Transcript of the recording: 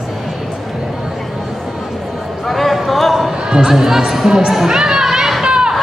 Poseeraus edestä.